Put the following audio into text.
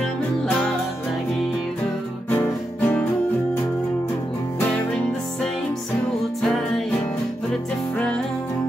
I'm a lot like you. Ooh, we're wearing the same school tie, but a different